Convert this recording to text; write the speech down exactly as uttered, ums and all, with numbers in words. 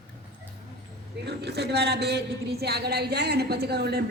પીળું T shirt વાળા બે દીકરી છે, આગળ આવી જાય અને પછી.